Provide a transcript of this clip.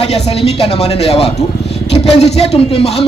Hajasalimika na maneno ya watu. Kipenzi chetu Mtume Muhammad.